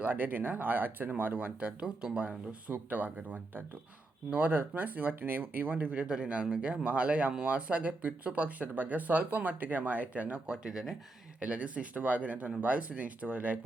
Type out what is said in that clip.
ಅದೇ ದಿನ ಆಚರಣೆ ಮಾಡುವಂಥದ್ದು ತುಂಬ ಒಂದು ಸೂಕ್ತವಾಗಿರುವಂಥದ್ದು. ನೋಡೋದು ಫ್ರೆಂಡ್ಸ್, ಇವತ್ತಿನ ಈ ಒಂದು ವಿಡಿಯೋದಲ್ಲಿ ನಾನು ನಿಮಗೆ ಮಹಾಲಯ ಅಮಾವಾಸ್ಯೆಗೆ ಪಿತೃಪಕ್ಷದ ಬಗ್ಗೆ ಸ್ವಲ್ಪ ಮಟ್ಟಿಗೆ ಮಾಹಿತಿಯನ್ನು ಕೊಟ್ಟಿದ್ದೇನೆ. ಎಲ್ಲರಿಗೂ ಇಷ್ಟವಾಗಿದೆ ಅಂತ ನಾನು ಭಾವಿಸಿದ್ದೀನಿ. ಇಷ್ಟವಾದ ಲೈಕ್.